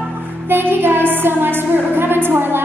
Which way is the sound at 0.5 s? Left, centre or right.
Right.